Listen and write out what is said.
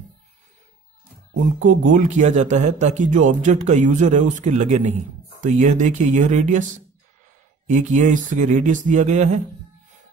उनको गोल किया जाता है ताकि जो ऑब्जेक्ट का यूजर है उसके लगे नहीं। तो यह देखिए, यह रेडियस, एक यह इसके रेडियस दिया गया है।